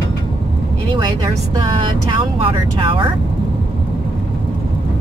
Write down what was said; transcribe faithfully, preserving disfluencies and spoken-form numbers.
Anyway, there's the town water tower.